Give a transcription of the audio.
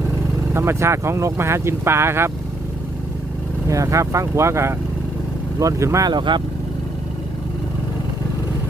ธรรมชาติของนกมาหากินปลาครับ เนี่ยครับฟังขวาก็ ล้นขึ้นมาแล้วครับ